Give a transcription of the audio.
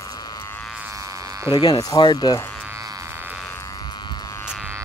But again, it's hard to.